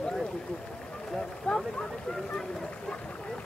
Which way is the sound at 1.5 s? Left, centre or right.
Left.